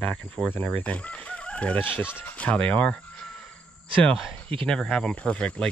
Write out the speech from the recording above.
Back and forth and everything. You know, that's just how they are. So you can never have them perfect.